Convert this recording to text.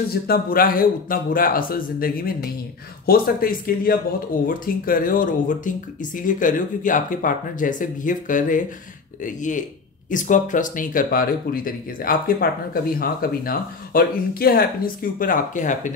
जितना बुरा है उतना बुरा असल ज़िंदगी में नहीं है। हो सकता है इसके लिए आप बहुत ओवर थिंक कर रहे हो, और ओवर थिंक इसीलिए कर रहे हो क्योंकि आपके पार्टनर जैसे बिहेव कर रहे हैं ये इसको आप ट्रस्ट नहीं कर पा रहे हो पूरी तरीके से। आपके पार्टनर कभी हाँ कभी ना, और इनके हैप्पीनेस के ऊपर आपके हैप्पीनेस।